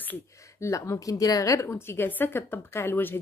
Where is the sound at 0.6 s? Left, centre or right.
Left.